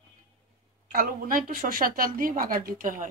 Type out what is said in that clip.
কালো বোনা একটু সরষের তেল দিয়ে বাগার দিতে হয়।